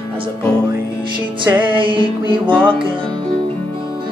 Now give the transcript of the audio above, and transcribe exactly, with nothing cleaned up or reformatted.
As a boy, she'd take me walking.